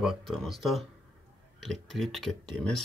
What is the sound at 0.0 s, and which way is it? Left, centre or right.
Speech, centre.